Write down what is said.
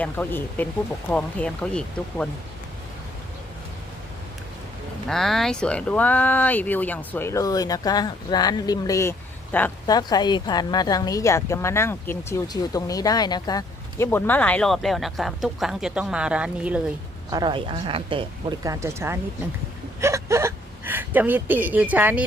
นเขาอีก เป็นผู้ปกครองแทนเขาอีกทุกคน นายสวยด้วยวิวอย่างสวยเลยนะคะ ร้านริมเลถ้าใครผ่านมาทางนี้อยากจะมานั่งกินชิวๆตรงนี้ได้นะคะยายบ่นมาหลายรอบแล้วนะคะ ทุกครั้งจะต้องมาร้านนี้เลย อร่อยอาหารแต่บริการจะช้านิดนึง จะมีติอยู่ช้านิด